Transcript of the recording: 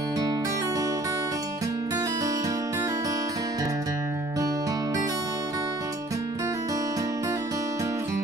(no speech)